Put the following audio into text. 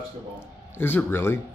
Basketball. Is it really?